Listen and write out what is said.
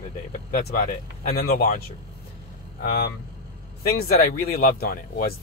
the day, but that's about it. And then the launcher. Things that I really loved on it was